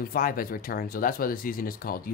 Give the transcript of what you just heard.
5 has returned, so that's why the season is called.